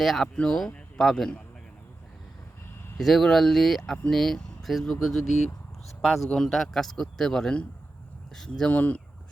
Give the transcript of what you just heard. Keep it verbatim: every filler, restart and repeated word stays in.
আপনিও পাবেন। রেগুলারলি আপনি ফেসবুকে যদি পাঁচ ঘন্টা কাজ করতে পারেন, যেমন।